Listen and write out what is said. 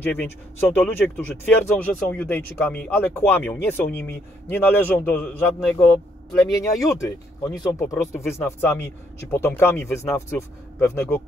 9. Są to ludzie, którzy twierdzą, że są Judejczykami, ale kłamią, nie są nimi, nie należą do żadnego plemienia Judy. Oni są po prostu wyznawcami czy potomkami wyznawców pewnego